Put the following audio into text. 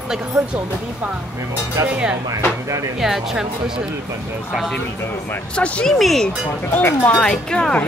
Like 喝酒的地方。没有，我们家什么都卖，我们家连 Yeah，全部都是日本的沙西米都有卖。 Sashimi! Oh my god!